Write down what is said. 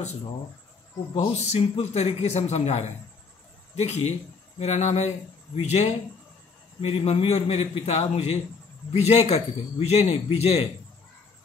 Law को बहुत simple तरीके से हम समझा रहे हैं। देखिए, मेरा नाम है विजय। मेरी मम्मी और मेरे पिता मुझे विजय कहते थे, विजय नहीं विजय।